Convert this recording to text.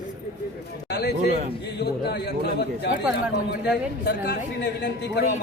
ચાલે છે. એ યોજના યથાવત જારી પરમાર રાખવા માટે મંજુલાબેન વિશ્રામભાઈ. સરકારશ્રીને વિનંતી કરવામાં.